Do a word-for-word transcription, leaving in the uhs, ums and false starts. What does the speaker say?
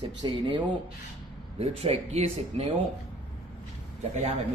สิบสี่ นิ้ว หรือ Trek ยี่สิบ นิ้ว จักรยานแบบ